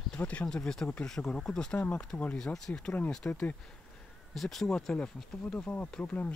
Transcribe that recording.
2021 roku dostałem aktualizację, która niestety zepsuła telefon. Spowodowała problem,